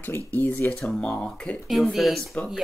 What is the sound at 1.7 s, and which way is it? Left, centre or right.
Speech, centre.